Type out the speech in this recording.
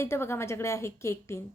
इथं बघा, माझ्याकडे आहे केक टीन.